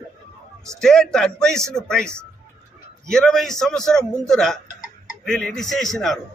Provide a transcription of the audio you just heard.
State advised price 20 సంవత్సరం ముందర వీళ్ళు ఇడిసేసినారు.